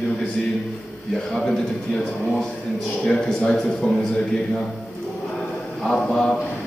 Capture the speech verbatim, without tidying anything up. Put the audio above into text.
Gesehen, wir haben detektiert, wo sind stärke Seite von unserem Gegner. Aber